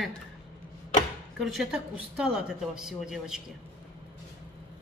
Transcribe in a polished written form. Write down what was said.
Короче, я так устала от этого всего, девочки.